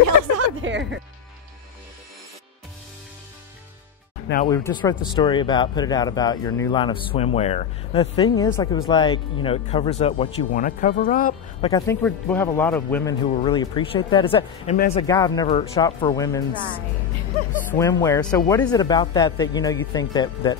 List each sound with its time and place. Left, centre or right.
0.4 s a sound: right
4.5 s speech: centre
11.7 s speech: centre
17.7 s speech: centre